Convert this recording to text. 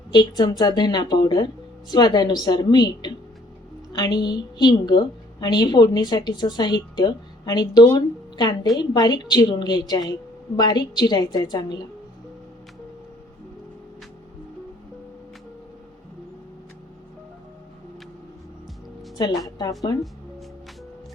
1 चमचा धना पावडर, स्वादानुसार मीठ आणि हिंग आणि हे फोडणीसाठीचं साहित्य आणि 2 कांदे बारीक चिरून घ्यायचे आहेत. बारीक चिरायचा आहे चांगला. चला आता आपण